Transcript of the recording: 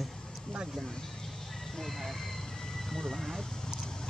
ដាច់ដែរមូលហេតុ។